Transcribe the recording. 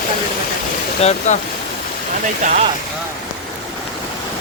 ಆಯ್ತಾ?